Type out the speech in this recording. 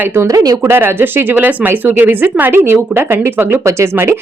ಆಯ್ತು ಅಂದ್ರೆ ನೀವು ಕೂಡ ರಾಜಶ್ರೀ ಜುವೆಲರ್ಸ್ ಮೈಸೂರಿಗೆ ವಿಸಿಟ್ ಮಾಡಿ, ನೀವು ಕೂಡ ಖಂಡಿತವಾಗ್ಲೂ ಪರ್ಚೇಸ್ ಮಾಡಿ.